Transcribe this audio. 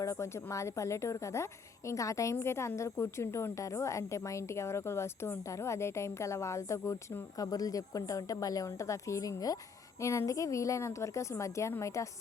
కూడా కొంచెం మాది పల్లెటూరు కదా, ఇంకా ఆ టైంకి అయితే అందరూ కూర్చుంటూ ఉంటారు. అంటే మా ఇంటికి ఎవరో ఒకరు వస్తూ ఉంటారు. అదే టైంకి అలా వాళ్ళతో కూర్చుని కబుర్లు చెప్పుకుంటూ ఉంటే భలే ఉంటుంది ఆ ఫీలింగ్. నేను అందుకే వీలైనంత వరకు అసలు మధ్యాహ్నం అయితే.